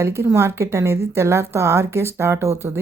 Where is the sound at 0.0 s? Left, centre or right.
Right.